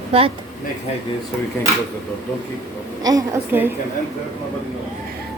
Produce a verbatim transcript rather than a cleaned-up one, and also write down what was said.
What? Make هيدي so you can close the door. Don't keep it open. Eh, okay. Snake can enter, nobody knows.